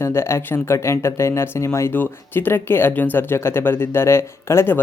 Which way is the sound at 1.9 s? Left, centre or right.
Left.